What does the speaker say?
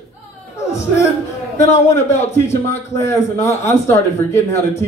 I said, then I went about teaching my class, and I started forgetting how to teach.